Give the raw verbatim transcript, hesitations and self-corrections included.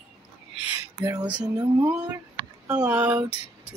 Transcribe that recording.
You are also no more allowed to.